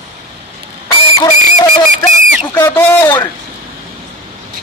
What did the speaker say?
Procuratura îl așteaptă cu cadouri!